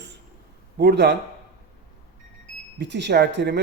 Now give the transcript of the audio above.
Buradan bitiş erteleme.